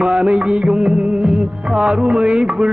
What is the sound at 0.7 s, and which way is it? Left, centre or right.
Music of bollywood, centre.